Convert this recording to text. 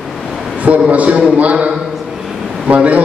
Formación humana, manejo.